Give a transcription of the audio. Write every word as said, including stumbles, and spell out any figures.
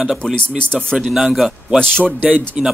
Police, Mister Fred Enanga, was shot dead in a